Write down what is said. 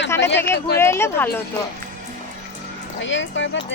এখানে থেকে ঘুরে এলে ভালো হতো।